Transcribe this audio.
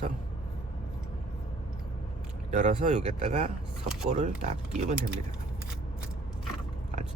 열어서 여기다가 석고를 딱 끼우면 됩니다. 아주.